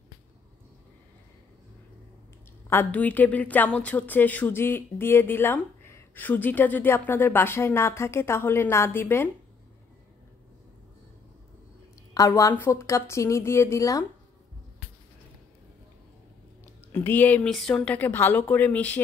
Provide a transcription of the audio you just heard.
আর 2 table চামচ হচ্ছে সুজি দিয়ে দিলাম। সুজিটা যদি আপনাদের বাসায় না থাকে তাহলে না দিবেন। আর 1/4 কাপ চিনি দিয়ে দিলাম। দিয়ে এই মিশ্রণটাকে ভালো করে মিশিয়ে।